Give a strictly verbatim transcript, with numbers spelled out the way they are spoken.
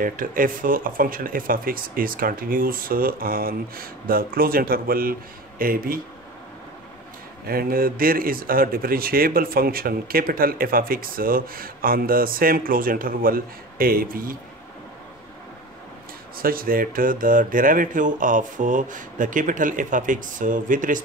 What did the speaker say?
If a function f of x is continuous on the closed interval A B and there is a differentiable function capital F of x on the same closed interval A B, such that the derivative of the capital F of x with respect